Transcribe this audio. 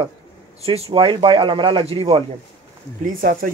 Swiss Wild by Alhamra Luxury Volume. Please साथ साथ।